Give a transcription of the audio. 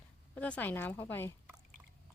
ก็จะใส่น้ำเข้าไป